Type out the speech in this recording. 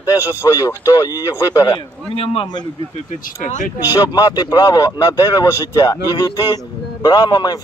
Одежу свою, хто її випере, Не, у меня мама любит это читать. Дайте щоб мати право на дерево життя і війти брамами.